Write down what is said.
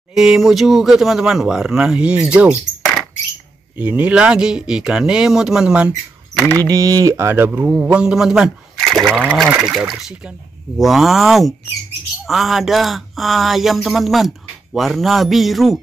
Nemo juga teman-teman, warna hijau. Ini lagi ikan Nemo teman-teman. Widih, ada beruang teman-teman. Wah, kita bersihkan. Wow, ada ayam teman-teman, warna biru.